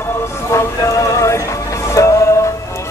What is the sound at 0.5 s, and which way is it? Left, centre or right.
Music, left.